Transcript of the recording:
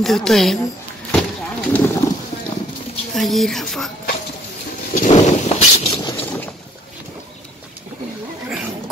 Từ thiện A Di Đà Phật.